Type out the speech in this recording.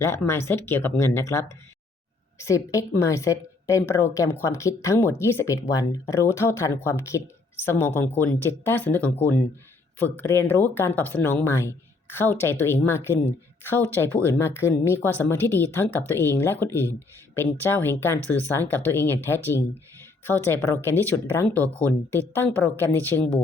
และ mindset เกี่ยวกับเงินนะครับ 10x Mindset เป็นโปรแกรมความคิดทั้งหมด 21 วัน รู้เท่าทันความคิด สมองของคุณ จิตใต้สำนึกของคุณ ฝึกเรียนรู้การตอบสนองใหม่ เข้าใจตัวเองมากขึ้น เข้าใจผู้อื่นมากขึ้น มีความสัมพันธ์ที่ดีทั้งกับตัวเองและคนอื่น เป็นเจ้าแห่งการสื่อสารกับตัวเองอย่างแท้จริง เข้าใจโปรแกรมที่ฉุดรั้งตัวคุณ ติดตั้งโปรแกรมในเชิงบวก